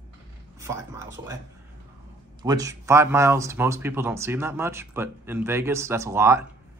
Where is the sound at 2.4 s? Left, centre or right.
Centre.